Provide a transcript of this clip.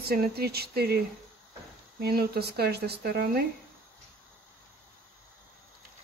На 3-4 минуты с каждой стороны.